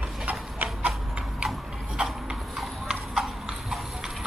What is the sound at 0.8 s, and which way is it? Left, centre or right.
Tick-tock, right.